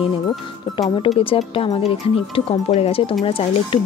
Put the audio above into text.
নেব। তো টমেটো কেচাপটা আমাদের এখানে একটু কম পড়ে গেছে, তোমরা চাইলে একটু।